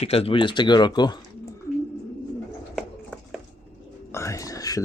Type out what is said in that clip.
Z 20 roku. Aj,